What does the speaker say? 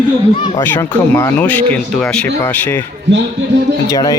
অসংখ্য মানুষ কিন্তু আশেপাশে যারা।